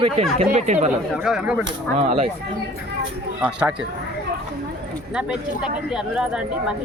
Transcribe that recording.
పెట్టండి, కింద పెట్టండి, పర్లేదు. అలాగే స్టార్ట్ చేయండి. నా పేరు చింతకింది అనురాధ అండి. మహిళ.